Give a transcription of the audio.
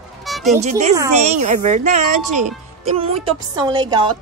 Tem de desenho, é verdade. Tem muita opção legal.